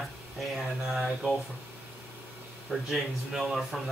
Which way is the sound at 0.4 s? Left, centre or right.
Centre.